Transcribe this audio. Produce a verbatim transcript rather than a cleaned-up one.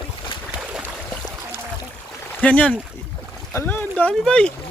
Yan, yan. Ala, ang dami bay.